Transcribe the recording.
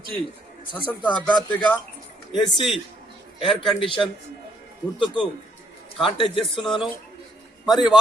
స్వతంత్ర అభ్యర్థిగా AC air condition గుర్తుకు కాంటాక్ట్ చేస్తున్నాను. మరి.